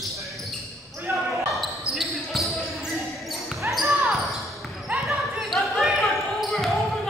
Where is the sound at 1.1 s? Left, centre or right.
Right.